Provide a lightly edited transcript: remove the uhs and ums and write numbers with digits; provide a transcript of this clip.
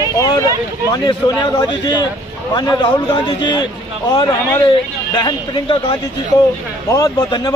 और माननीय सोनिया गांधी जी, माननीय राहुल गांधी जी और हमारे बहन प्रियंका गांधी जी को बहुत बहुत धन्यवाद।